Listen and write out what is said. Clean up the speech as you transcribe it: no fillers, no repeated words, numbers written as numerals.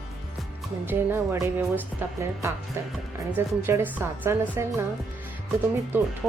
म्हणजे ना वडे व्यवस्थित आपल्याला टाकता येतात. आणि जर तुमच्याकडे साचा नसेल ना, तर तुम्ही तो.